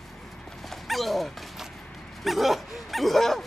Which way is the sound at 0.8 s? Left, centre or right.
Centre.